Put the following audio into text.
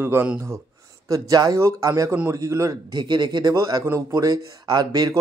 দুর্গন্ধ। তো যাই হোক, আমি এখন মুরগিগুলো ঢেকে রেখে দেবো। এখন উপরে আর বের।